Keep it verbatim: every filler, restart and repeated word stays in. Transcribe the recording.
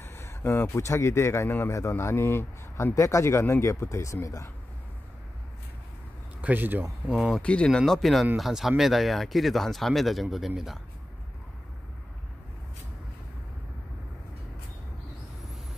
어, 부착이 되어가 있는 것만 해도 난이 한 백 가지가 넘게 붙어 있습니다. 크시죠? 어, 길이는 높이는 한 삼 미터에 길이도 한 사 미터 정도 됩니다.